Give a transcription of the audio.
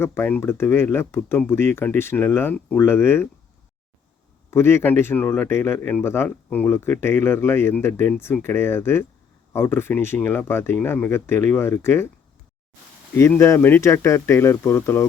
பயன்படுத்தவே இல்லை. புத்தம் புதிய கண்டிஷனில் தான் உள்ளது. புதிய கண்டிஷனில் உள்ள டெய்லர் என்பதால் உங்களுக்கு டெய்லரில் எந்த டென்ட்ஸும் கிடையாது. அவுட்டர் ஃபினிஷிங் எல்லாம் பார்த்தீங்கன்னா மிக தெளிவாக இருக்குது. இந்த மினி டிராக்டர் டெய்லர் பொறுத்தளவுக்கு.